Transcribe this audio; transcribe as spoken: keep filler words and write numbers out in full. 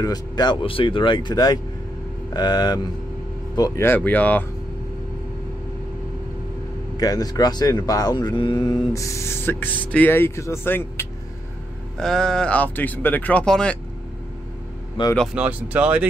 Of us doubt we'll see the rake today. Um, but yeah, we are getting this grass in, about a hundred and sixty acres, I think. Uh, half decent bit of crop on it. Mowed off nice and tidy.